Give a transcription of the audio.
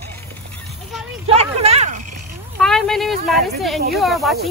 Hi, my name is Madison, and you are watching.